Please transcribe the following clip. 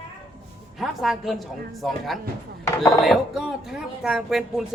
ห้ามสร้างเกินสองชั้น แล้วก็ถ้าสร้างเป็นปูน